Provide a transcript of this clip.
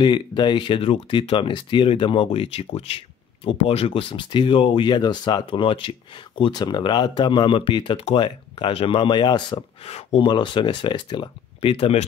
Da ih je drug Tito amnestirao i da mogu ići kući. U Požegu sam stigao u 1 sat u noći. Kucam na vrata, mama pita tko je. Kaže, mama, ja sam. Umalo se onesvestila. Pita me.